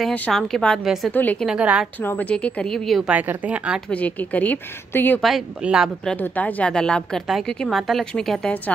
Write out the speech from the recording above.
हैं शाम के बाद वैसे तो, लेकिन अगर 8-9 बजे के करीब ये उपाय करते हैं, 8 बजे के करीब, तो ये उपाय लाभप्रद होता है, ज़्यादा लाभ करता है, क्योंकि माता लक्ष्मी कहते हैं।